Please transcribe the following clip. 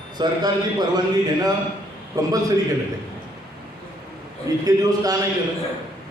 सरकारची परवानगी घेणं कंपल्सरी केलं ते. इतके दिवस का नाही केलं?